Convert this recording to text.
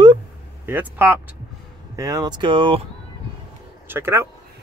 It's popped. And let's go check it out.